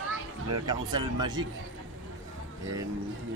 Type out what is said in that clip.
Le carrousel magique.